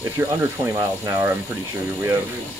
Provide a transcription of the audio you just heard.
If you're under 20 miles an hour, I'm pretty sure we have.